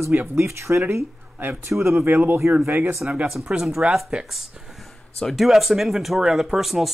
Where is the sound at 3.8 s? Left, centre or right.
Centre.